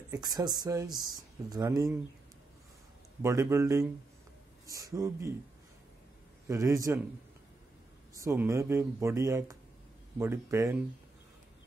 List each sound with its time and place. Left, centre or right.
0.1 s speech: centre
3.2 s speech: centre
6.4 s speech: centre
8.1 s speech: centre